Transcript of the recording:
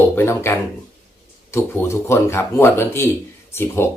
ไปนำกัน ทุกผู้ทุกคนครับ งวดวันที่ 16